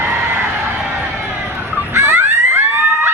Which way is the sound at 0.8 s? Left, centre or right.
Right.